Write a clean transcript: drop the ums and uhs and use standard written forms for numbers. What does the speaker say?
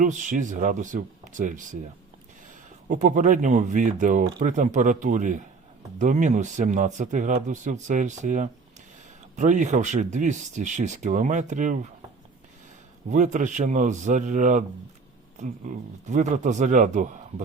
Плюс 6 градусів Цельсія. У попередньому відео при температурі до мінус 17 градусів Цельсія, проїхавши 206 км, витрата заряду.